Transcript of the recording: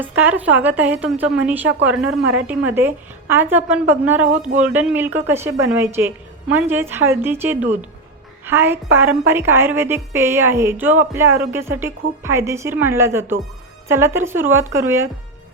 नमस्कार, स्वागत आहे तुमचं मनीषा कॉर्नर मराठीमध्ये. आज आपण बघणार आहोत गोल्डन मिल्क कसे बनवायचे, म्हणजेच हळदीचे दूध. हा एक पारंपरिक आयुर्वेदिक पेय आहे जो आपल्या आरोग्यासाठी खूप फायदेशीर मानला जातो. चला तर सुरुवात करूयात.